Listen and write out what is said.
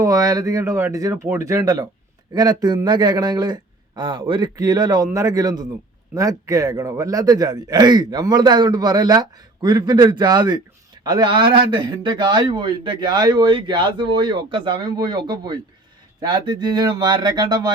ഓയലത്തിങ്ങോട്ട് അടിച്ചിട്ട് പൊടിച്ചിട്ടുണ്ടല്ലോ. ഇങ്ങനെ തിന്നാ കേൾക്കണ നിങ്ങള്. 1 കിലോ അല്ല 1.5 കിലോ തിന്നും. എന്നാ കേൾക്കണോ, വല്ലാത്ത ജാതി. ഏയ് നമ്മളതായതുകൊണ്ട് പറയല്ല, കുരുപ്പിന്റെ ഒരു ജാതി. അത് ആരാന്റെ എന്റെ കായ് പോയി, എന്റെ ഗ്യായ് പോയി, ഗ്യാസ് പോയി, ഒക്കെ സമയം പോയി, ഒക്കെ പോയി. ചാത്തി മരക്കണ്ട.